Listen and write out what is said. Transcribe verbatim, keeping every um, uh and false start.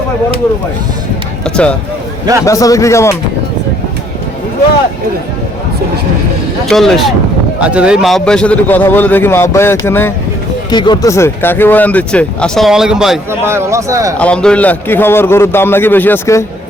আচ্ছা, বেচা বিক্রি কেমন? চল্লিশ। আচ্ছা, এই মাহবুব ভাইয়ের সাথে একটু কথা বলে দেখি মাহবুব ভাই এখানে কি করতেছে, কাকে বয়ান দিচ্ছে। আসসালামু আলাইকুম ভাই। আলহামদুলিল্লাহ। কি খবর, গরুর দাম নাকি বেশি আজকে?